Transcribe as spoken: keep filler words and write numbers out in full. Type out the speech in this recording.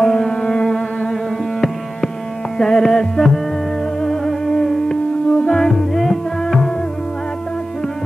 सरस सुगंध.